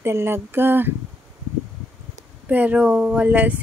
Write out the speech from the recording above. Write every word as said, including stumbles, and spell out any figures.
Talaga. Pero wala.